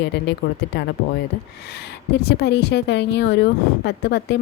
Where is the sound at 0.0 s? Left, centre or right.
Left.